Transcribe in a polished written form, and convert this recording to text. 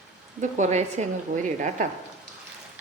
ഇത് കുറേശ്ശെ അങ്ങ് കോരിയിടാം കേട്ടോ.